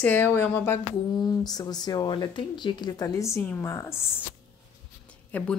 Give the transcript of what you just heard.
Céu é uma bagunça, você olha, tem dia que ele tá lisinho, mas é bonito.